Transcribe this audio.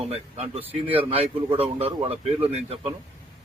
ఉన్నాయి. దాంట్లో సీనియర్ నాయకులు కూడా ఉన్నారు. వాళ్ళ పేర్లు నేను చెప్పను.